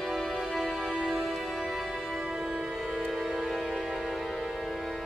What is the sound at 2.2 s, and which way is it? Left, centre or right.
Music, centre.